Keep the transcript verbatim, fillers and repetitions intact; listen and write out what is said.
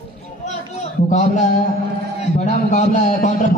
मुकाबला है, बड़ा मुकाबला है क्वार्टर।